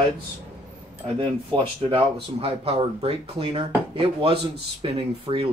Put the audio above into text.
I then flushed it out with some high-powered brake cleaner. It wasn't spinning freely.